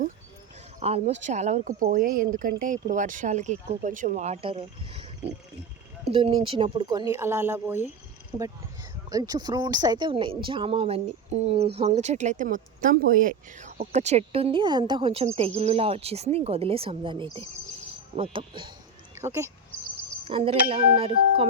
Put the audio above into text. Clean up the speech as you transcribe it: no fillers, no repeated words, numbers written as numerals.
Almost చాలా వరకు పోయాయి. ఎందుకంటే ఇప్పుడు వర్షాలకి ఎక్కువ కొంచెం వాటర్ దున్నించినప్పుడు కొన్ని అలా అలా పోయాయి. బట్ కొంచెం ఫ్రూట్స్ అయితే ఉన్నాయి. జామ అవన్నీ. వంగ చెట్లు అయితే మొత్తం పోయాయి. ఒక్క చెట్టు ఉంది, అదంతా కొంచెం తెగుళ్ళులా వచ్చేసింది. ఇంక వదిలేసాం దాన్ని అయితే మొత్తం. ఓకే, అందరూ ఎలా ఉన్నారు?